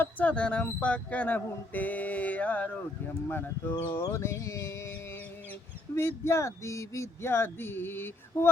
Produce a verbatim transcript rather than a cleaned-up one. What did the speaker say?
పచ్చదనం పక్కన ఉంటే ఆరోగ్యం మనతోనే. విద్యార్థి విద్యార్థి.